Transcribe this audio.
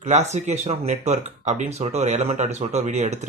Classification of network அப்படின்னு சொல்லிட்டு ஒரு எலமெண்ட் அப்படின்னு சொல்லிட்டு ஒரு வீடியோ எடுத்து.